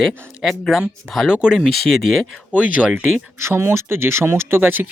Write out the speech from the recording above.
1 গ্রাম ভালো করে মিশিয়ে দিয়ে ওই জলটি যে সমস্ত গাছে।